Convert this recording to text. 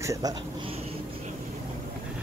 It بقى.